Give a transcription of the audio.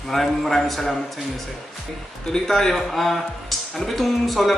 Maraming maraming salamat sa inyo, sir. Okay, tuloy tayo. Ano ba itong solar